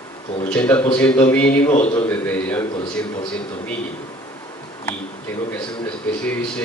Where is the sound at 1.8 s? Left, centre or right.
Left.